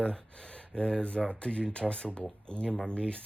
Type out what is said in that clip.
za tydzień czasu, bo nie ma miejsca.